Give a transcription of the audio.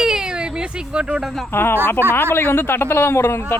Music போட்டு விடணும். அப்போ மாப்பிள்ளைக்கு வந்து தட்டத்தில் தான் போடணும்.